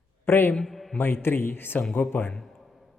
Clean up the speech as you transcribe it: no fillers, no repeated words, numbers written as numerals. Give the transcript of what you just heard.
प्रेम, मैत्री, संगोपन.